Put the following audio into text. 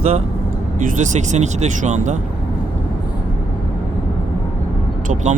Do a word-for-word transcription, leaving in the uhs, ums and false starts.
Da yüzde seksen ikide şu anda. Toplam.